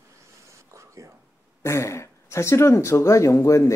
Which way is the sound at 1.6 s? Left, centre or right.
Left.